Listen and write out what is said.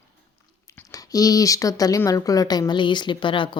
ಈ ಇಷ್ಟೊತ್ತಲ್ಲಿ ಮಲ್ಕೊಳ್ಳೋ ಟೈಮಲ್ಲಿ ಈ ಸ್ಲಿಪ್ಪರ್ ಹಾಕೋ.